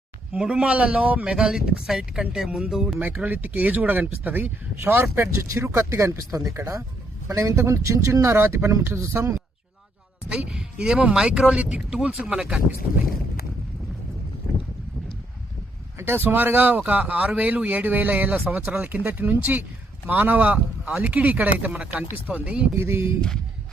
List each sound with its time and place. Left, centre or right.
0.3 s speech: centre
3.2 s speech: right
5.1 s a man's voice: right
9.0 s a man's voice: right
10.2 s speech: centre
12.8 s speech: right
16.0 s speech: right; by 22.6 s centre
22.7 s speech: right